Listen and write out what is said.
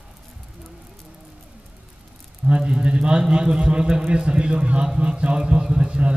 हाँ जी, जजमान जी को छोड़ करके सभी लोग हाथ में चावल पुष्प दक्षिणा।